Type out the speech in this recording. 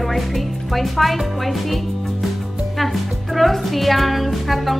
Wifi. Nah, terus di yang kantong